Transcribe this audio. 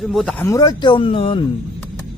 뭐 나무랄 데 없는.